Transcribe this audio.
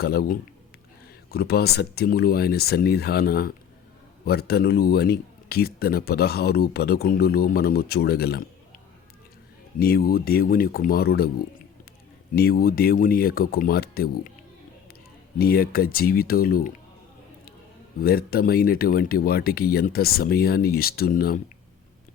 కలవు, కృపాసత్యములు ఆయన సన్నిధాన వర్తనులు అని కీర్తన 16:11లో మనము చూడగలం. నీవు దేవుని కుమారుడవు, నీవు దేవుని యొక్క కుమార్తెవు. నీ యొక్క జీవితంలో వ్యర్థమైనటువంటి వాటికి ఎంత సమయాన్ని ఇస్తున్నాం?